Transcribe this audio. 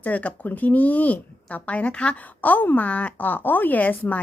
เจอกับคุณที่นี่ ต่อไปนะคะ Oh my oh yes my.